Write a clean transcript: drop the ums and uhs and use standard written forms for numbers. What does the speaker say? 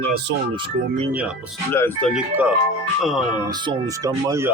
Солнышко у меня, постреляй издалека. А, солнышко моя.